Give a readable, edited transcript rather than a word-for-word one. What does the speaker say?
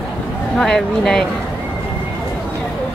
Not every night.